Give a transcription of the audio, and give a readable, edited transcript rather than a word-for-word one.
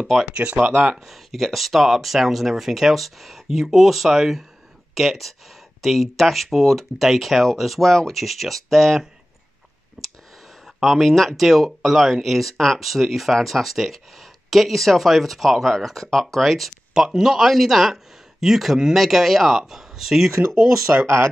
The bike just like that. You get the startup sounds and everything else. You also get the dashboard decal as well, which is just there. I mean, that deal alone is absolutely fantastic. Get yourself over to Park Upgrades. But not only that, you can mega it up. So you can also add